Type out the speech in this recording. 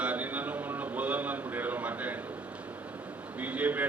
నిన్నను మొన్న బోధన అనుకుంటే ఏడో మాట్లాడిండు బీజేపీ.